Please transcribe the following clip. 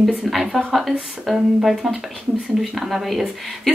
Ein bisschen einfacher ist, weil es manchmal echt ein bisschen durcheinander bei ihr ist. Sie